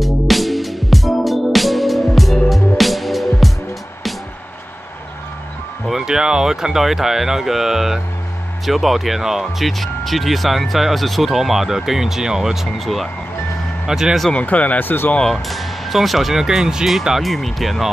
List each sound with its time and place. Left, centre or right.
0.0 s music: centre
5.9 s speech: centre
12.7 s speech: centre
13.8 s speech: centre
14.3 s speech: left
15.4 s speech: centre